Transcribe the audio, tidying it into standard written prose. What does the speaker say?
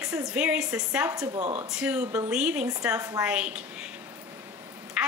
Makes us very susceptible to believing stuff like, I